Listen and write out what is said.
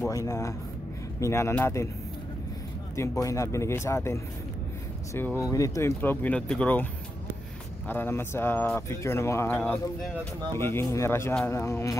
Buhay na minana natin. Ito yung buhay na binigay sa atin. So we need to improve, we need to grow para naman sa future ng mga magiging henerasyon ng.